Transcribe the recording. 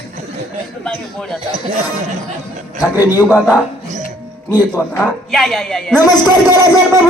मागे गोड आता. ठाकरे, मी येऊ का आता? मी येतो आता. या या या या. नमस्कार करा जन्म.